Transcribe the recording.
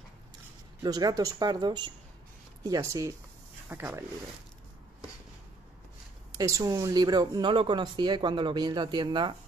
Los gatos pardos, y así acaba el libro. Es un libro, no lo conocía y cuando lo vi en la tienda.